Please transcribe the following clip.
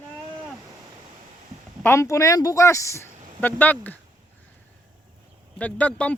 Pampo na yan bukas. Dagdag. Dagdag pampo.